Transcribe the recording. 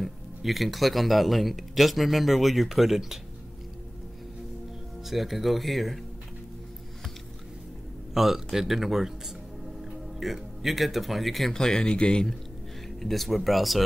You can click on that link. Just remember where you put it. See, I can go here. Oh, it didn't work. You get the point. You can play any game in this web browser.